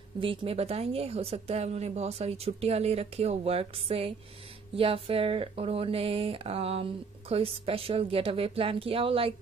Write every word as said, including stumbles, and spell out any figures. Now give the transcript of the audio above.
Week में बताएंगे। हो सकता है उन्होंने बहुत सारी छुट्टियां ले रखी हो वर्क से, या फिर उन्होंने um, कोई special get away plan किया हो, लाइक।